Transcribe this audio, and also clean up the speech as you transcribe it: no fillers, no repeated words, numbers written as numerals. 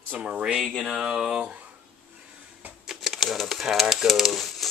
Some oregano. I got a pack of